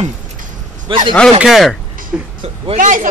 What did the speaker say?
I don't care. Guys,